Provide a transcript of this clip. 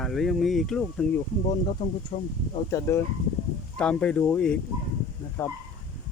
แล้วยังมีอีกลูกหนึ่งอยู่ข้างบนครับท่านผู้ชม เราจะเดิน ตามไปดูอีกนะครับ